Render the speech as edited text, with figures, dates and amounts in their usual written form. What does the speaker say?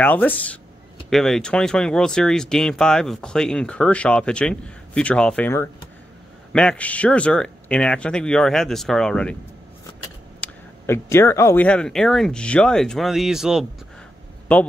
Galvis. We have a 2020 World Series Game 5 of Clayton Kershaw pitching, future Hall of Famer. Max Scherzer in action. I think we already had this card already. Oh, we had an Aaron Judge, one of these little bubble.